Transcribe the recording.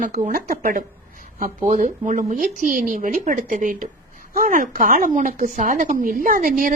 உனக்கு உணர்த்தப்படும். அப்போது முழு முயற்சியை நீ வெளிப்படுத்த வேண்டும். ஆனால் காலம் உனக்கு சாதகம் இல்லாத நேரம்.